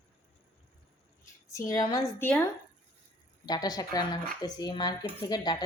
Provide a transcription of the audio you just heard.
চিংড়া মাছ দিয়া ডাঁটা শাক রান্না করতেছি। মার্কেট থেকে ডাঁটা।